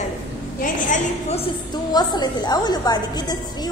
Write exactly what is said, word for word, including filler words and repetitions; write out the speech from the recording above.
يعني قال لي process اتنين وصلت الأول وبعد كده تلاتة.